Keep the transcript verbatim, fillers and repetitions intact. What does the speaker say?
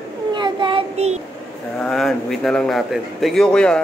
Yeah, Daddy. Yan, wait na lang natin. Thank you, kuya.